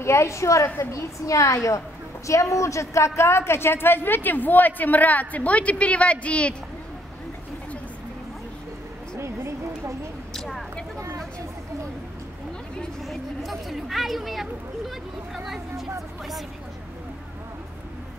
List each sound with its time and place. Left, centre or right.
0.0 s a woman's voice: left
9.1 s a sound: right
13.1 s speech: centre